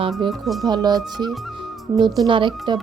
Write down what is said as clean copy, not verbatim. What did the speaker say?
আমিও খুব ভালো আছি। নতুন আরেকটা।